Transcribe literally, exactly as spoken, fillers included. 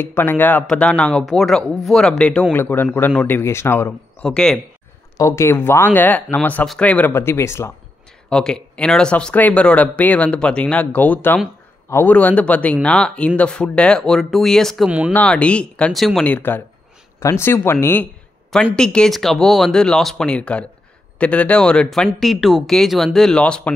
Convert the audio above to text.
Click பண்ணுங்கள். அப்போ தான் நாங்கள் போடுற ஒவ்வொரு அப்டேட்டும் உங்களுக்கு உடனுக்குடன் நோட்டிஃபிகேஷனாக வரும். ஓகே ஓகே வாங்க நம்ம சப்ஸ்கிரைபரை பற்றி பேசலாம். ஓகே, என்னோடய சப்ஸ்கிரைபரோட பேர் வந்து பார்த்திங்கன்னா கௌதம். அவர் வந்து பார்த்திங்கன்னா இந்த ஃபுட்டை ஒரு டூ இயர்ஸ்க்கு முன்னாடி கன்சியூம் பண்ணியிருக்காரு. கன்சியூம் பண்ணி டுவெண்ட்டி கேஜ்க்கு அபோவ் வந்து லாஸ் பண்ணியிருக்காரு. கிட்டத்தட்ட ஒரு twenty two gauge வந்து லாஸ் பண்ணி.